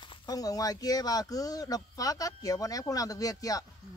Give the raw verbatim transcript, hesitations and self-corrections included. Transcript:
Không ở ngoài kia bà cứ đập phá các kiểu bọn em không làm được việc chị ạ.